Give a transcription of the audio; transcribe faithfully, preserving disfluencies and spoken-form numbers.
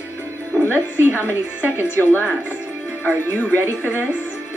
Let's see how many seconds you'll last. Are you ready for this?